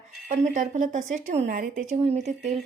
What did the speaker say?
पण मी टरफलं तसेच ठेवणार आहे, त्याच्यामुळे मी ते तेल.